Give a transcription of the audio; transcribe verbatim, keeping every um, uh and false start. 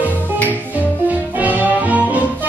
(no speech)